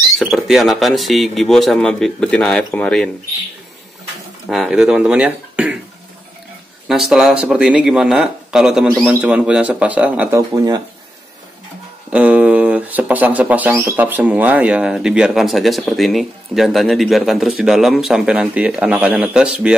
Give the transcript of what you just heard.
Seperti anakan si Gibo sama betina AF kemarin. Nah, itu teman-teman ya. Nah, setelah seperti ini gimana? Kalau teman-teman cuma punya sepasang atau punya sepasang-sepasang tetap semua, ya dibiarkan saja seperti ini. Jantannya dibiarkan terus di dalam sampai nanti anakannya netes.